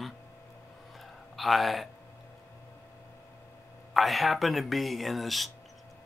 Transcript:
I happen to be in a